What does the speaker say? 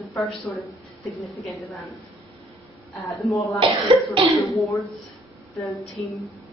The first sort of significant events. The model actually sort of rewards the team.